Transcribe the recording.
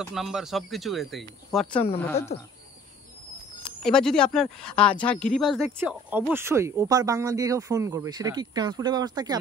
Number সব কিছু এতেই, হোয়াটসঅ্যাপ নাম্বার, তাই তো? এবার যদি আপনার যা গিরিবাজ দেখছে অবশ্যই ওপার বাংলা দিয়ে কেউ ফোন করবে, সেটা কি ট্রান্সপোর্টের ব্যবস্থা কি?